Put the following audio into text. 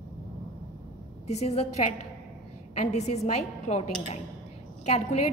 This is the threat and this is my clotting time. Calculate.